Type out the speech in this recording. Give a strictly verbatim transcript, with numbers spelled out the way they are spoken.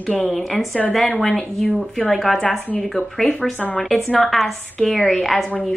gain. And so then when you feel like God's asking you to go pray for someone, it's not as scary as when you